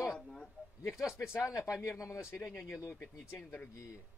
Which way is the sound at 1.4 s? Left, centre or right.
Left.